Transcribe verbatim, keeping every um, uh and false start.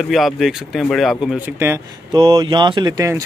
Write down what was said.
भी आप देख सकते हैं, बड़े आपको मिल सकते हैं। तो यहाँ से लेते हैं।